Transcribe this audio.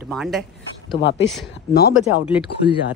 Demand है, तो वापस 9 बजे आउटलेट खुल जाता।